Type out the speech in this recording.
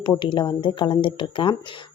போட்டியில் வந்து கலந்துகிட்ருக்கேன்.